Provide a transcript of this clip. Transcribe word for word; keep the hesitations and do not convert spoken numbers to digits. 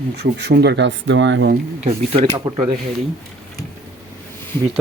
খুব সুন্দর কাজ দেওয়া এবং এটার ভিতরে কাপড়টা দেখাই দিই। ভিতরে।